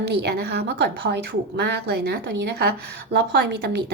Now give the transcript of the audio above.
หนินะคะ เมื่อก่อนพลอยถูกมากเลยนะตัวนี้นะคะแล้วพลอยมีตำหนิ